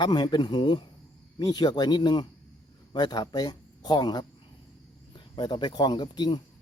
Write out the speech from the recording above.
ทำให้เป็นหู มีเชือกไว้นิดนึง ไว้ถาไปคล้องครับ ไว้ต่อไปคล้องกับกิ่ง